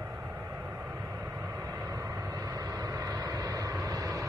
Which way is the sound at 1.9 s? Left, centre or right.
Right.